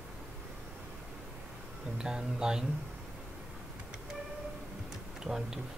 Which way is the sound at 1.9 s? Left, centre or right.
Centre.